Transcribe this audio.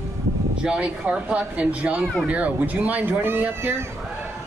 Johnny Karpuk and John Cordero. Would you mind joining me up here?